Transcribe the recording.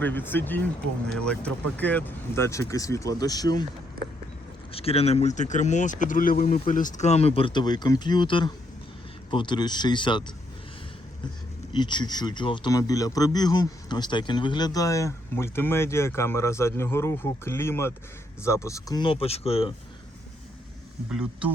Привід сидінь, повний електропакет, датчики світла дощу, шкіряне мультикермо з підрульовими пелюстками, бортовий комп'ютер. Повторюсь, 60 і чуть-чуть у автомобіля пробігу. Ось так він виглядає. Мультимедіа, камера заднього руху, клімат, запуск кнопочкою, Bluetooth.